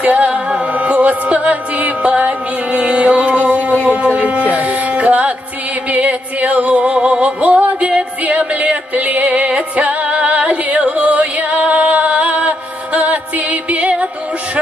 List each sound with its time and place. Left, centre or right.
0.0 s singing: right
0.3 s music: right
3.9 s speech: right
4.6 s music: right